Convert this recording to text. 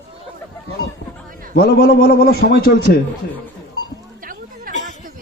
বলো বলো বলো বলো, সময় চলছে।